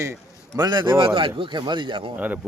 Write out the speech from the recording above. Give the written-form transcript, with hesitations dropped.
મને દેવા તો આજ ભૂખે મરી જા હું. અરે.